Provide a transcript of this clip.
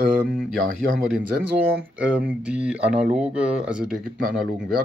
Ja, hier haben wir den Sensor, die analoge, also der gibt einen analogen Wert.